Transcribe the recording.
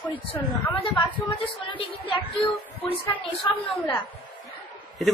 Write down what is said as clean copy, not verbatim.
পরিচ্ছন্ন। আমাদের বাথরুম আছে 16টি, কিন্তু একটিও পরিষ্কার নেই, সব নোংরা। এতে।